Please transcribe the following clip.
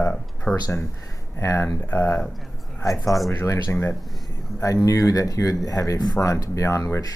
person, and I thought it was really interesting that I knew that he would have a front beyond which